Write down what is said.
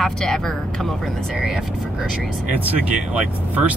Have to ever come over in this area for groceries. It's a game, like first.